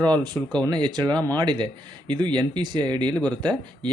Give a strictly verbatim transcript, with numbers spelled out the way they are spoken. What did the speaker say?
ಶುಲ್ಕವನ್ನು ಹೆಚ್ಚಳ ಮಾಡಿದೆ. ಇದು N P C I ಡಿಯಲ್ಲಿ ಬರುತ್ತೆ.